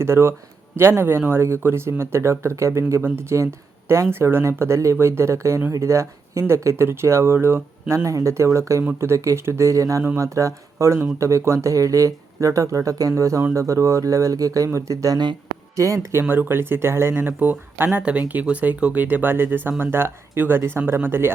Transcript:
ಜಾಹ್ನವಿಯನ್ನು ಹೊರಗೆ ಕೂರಿಸಿ ಮತ್ತೆ ಡಾಕ್ಟರ್ ಕ್ಯಾಬಿನ್ಗೆ ಬಂದ ಜಯಂತ್ thanks ಹೇಳುವ ನೆಪದಲ್ಲಿ ವೈದ್ಯರ ಕೈಯನ್ನು ಹಿಡಿದ. ಹಿಂದಕ್ಕೆ ತಿರುಚಿ ಅವಳು ನನ್ನ ಹೆಂಡತಿ, ಅವಳ ಕೈ ಮುಟ್ಟುವುದಕ್ಕೆ ಎಷ್ಟು ಧೈರ್ಯ, ನಾನು ಮಾತ್ರ ಅವಳನ್ನು ಮುಟ್ಟಬೇಕು ಅಂತ ಹೇಳಿ ಲೊಟಕ್ ಲೊಟಕ್ ಎನ್ನುವ ಸೌಂಡ್ ಬರುವ ಲೆವೆಲ್ಗೆ ಕೈ ಮುರಿದಿದ್ದಾನೆ. ಜಯಂತ್ಗೆ ಮರುಕಳಿಸಿತೆ ಹಳೆ ನೆನಪು. ಅನಾಥ ವೆಂಕಿಗೂ ಸೈಕೋಗೂ ಇದೆ ಬಾಲ್ಯದ ಸಂಬಂಧ. ಯುಗಾದಿ ಸಂಭ್ರಮದಲ್ಲಿ.